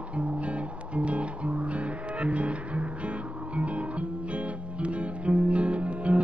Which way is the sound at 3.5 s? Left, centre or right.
Right.